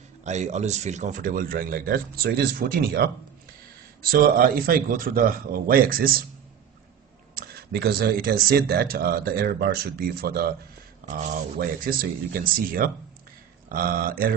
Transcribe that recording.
I always feel comfortable drawing like that. So it is 14 here. So if I go through the y-axis, because it has said that the error bar should be for the y-axis, so you can see here error.